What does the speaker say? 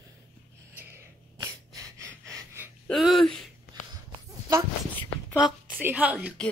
Foxy, how you get.